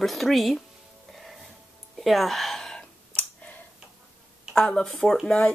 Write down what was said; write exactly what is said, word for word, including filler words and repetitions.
Number three, yeah, I love Fortnite.